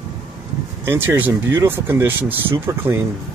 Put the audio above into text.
Interior's in beautiful condition, super clean.